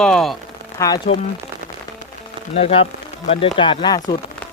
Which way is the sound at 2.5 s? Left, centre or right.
Centre.